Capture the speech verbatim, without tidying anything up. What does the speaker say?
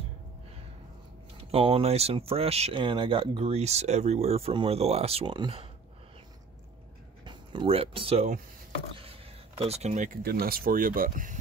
All nice and fresh, and I got grease everywhere from where the last one ripped, so those can make a good mess for you, but.